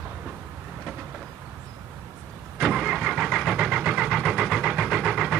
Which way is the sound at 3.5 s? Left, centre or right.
Centre.